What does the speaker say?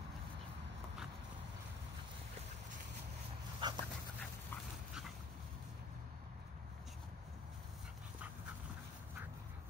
(no speech)